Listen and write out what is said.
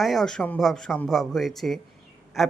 অসম্ভব সম্ভব হয়েছে।